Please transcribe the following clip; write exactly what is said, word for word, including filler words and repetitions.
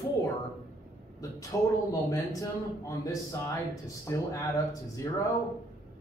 For the total momentum on this side to still add up to zero,